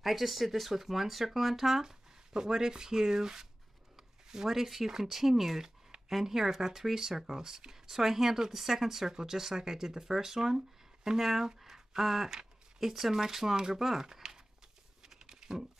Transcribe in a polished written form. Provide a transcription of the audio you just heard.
I just did this with one circle on top, but what if you continued? And here I've got three circles. So I handled the second circle just like I did the first one, and now it's a much longer book.